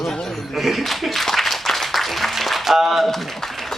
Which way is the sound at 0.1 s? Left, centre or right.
Centre.